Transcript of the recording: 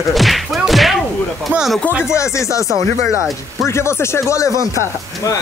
Foi o Léo. Mano, qual que foi a sensação, de verdade? Porque você chegou a levantar. Mano,